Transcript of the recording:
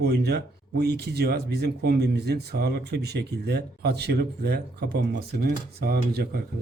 Boyunca bu iki cihaz bizim kombimizin sağlıklı bir şekilde açılıp ve kapanmasını sağlayacak arkadaşlar.